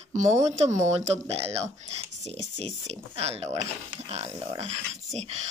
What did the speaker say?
Molto molto bello. Sì. Allora, ragazzi.